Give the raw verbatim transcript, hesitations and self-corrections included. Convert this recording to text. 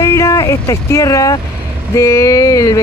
Esta es tierra del